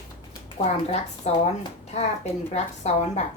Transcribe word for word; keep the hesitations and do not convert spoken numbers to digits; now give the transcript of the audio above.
ความรักซ้อนถ้าเป็นรักซ้อนแบบ